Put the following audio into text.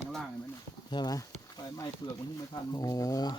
ข้างล่างเห็นไหมเนี่ย ใช่ไหม ไฟไหม้เปลือกมันหุ้มไม่ทัน โอ้